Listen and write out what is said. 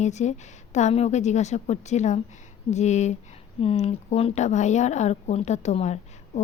নিয়েছে। তা আমি ওকে জিজ্ঞাসা করছিলাম যে কোনটা ভাইয়ার আর কোনটা তোমার। ও।